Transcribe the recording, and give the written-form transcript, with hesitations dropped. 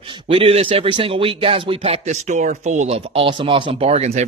We do this every single week, guys. We pack this store full of awesome, awesome bargains.